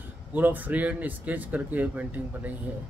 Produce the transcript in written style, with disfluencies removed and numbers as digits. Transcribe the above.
पूरा free hand sketch करके ये पेंटिंग बनाई है।